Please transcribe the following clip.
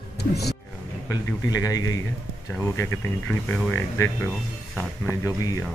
Triple duty लगाई गई है, चाहे वो क्या कहते हैं एंट्री पे हो या एग्जिट पे हो, साथ में जो भी।